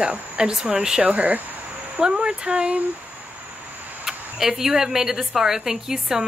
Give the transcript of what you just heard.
So I just wanted to show her one more time. If you have made it this far, thank you so